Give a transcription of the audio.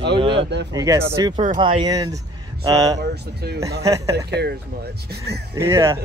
Oh, yeah, definitely. You got super high end. Merge the two and not have to take care as much. Yeah.